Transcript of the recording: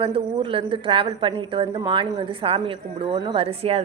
வந்து ஊர்லேருந்து ட்ராவல் பண்ணிட்டு வந்து மார்னிங் வந்து சாமியை கும்பிடுவோன்னு வரிசையாக.